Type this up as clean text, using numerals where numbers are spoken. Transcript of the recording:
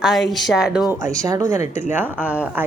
I shadow ഞാൻ ഇട്ടില്ല.